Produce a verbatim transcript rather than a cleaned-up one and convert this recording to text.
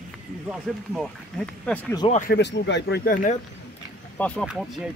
Em Juazeiro do Norte. A gente pesquisou, achei esse lugar aí pela internet, passou uma pontezinha aí.